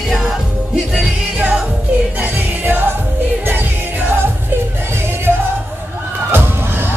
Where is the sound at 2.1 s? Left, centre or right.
Right.